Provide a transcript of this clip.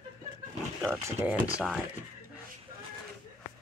Go to the inside.